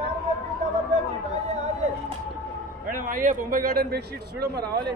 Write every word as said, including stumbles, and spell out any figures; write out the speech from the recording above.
Madam आइए, Bombay garden bedsheet చూడమ్మా రావాలి.